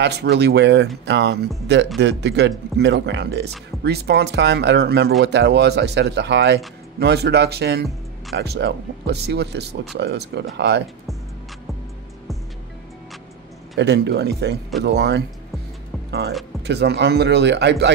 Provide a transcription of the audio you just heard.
That's really where the good middle ground is. Response time, I don't remember what that was. I set it to high. Noise reduction, actually, let's see what this looks like. Let's go to high. I didn't do anything with the line because I'm literally, I